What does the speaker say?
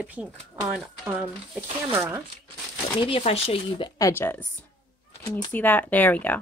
The pink on the camera, but maybe if I show you the edges. Can you see that? There we go.